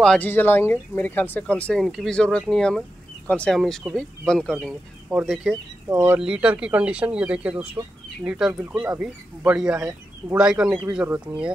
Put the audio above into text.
आज ही जलाएंगे मेरे ख्याल से, कल से इनकी भी ज़रूरत नहीं है हमें, कल से हम इसको भी बंद कर देंगे। और देखिए और लीटर की कंडीशन ये देखिए दोस्तों, लीटर बिल्कुल अभी बढ़िया है, गुड़ाई करने की भी ज़रूरत नहीं है।